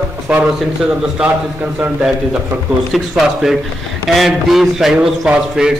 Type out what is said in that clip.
For the synthesis of the starch is concerned, that is the fructose 6-phosphate, and these triose phosphates.